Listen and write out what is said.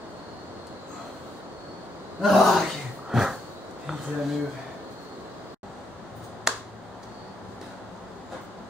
Oh, I can't do that move.